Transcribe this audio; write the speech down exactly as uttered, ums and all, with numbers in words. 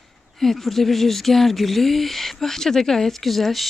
Evet, burada bir rüzgar gülü. Bahçede gayet güzel.